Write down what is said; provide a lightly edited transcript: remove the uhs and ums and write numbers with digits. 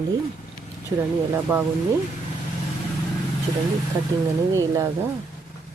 చూడండి ఎలా బాగుంది. చూడండి, కటింగ్ అనేది ఇలాగా.